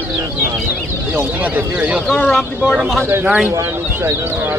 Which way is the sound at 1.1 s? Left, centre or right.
Right.